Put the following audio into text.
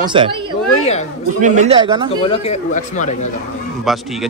कौन सा है? वो वही है। उसमें मिल जाएगा ना? तो बोलो कि वो एक्स मारेगा। बस ठीक है।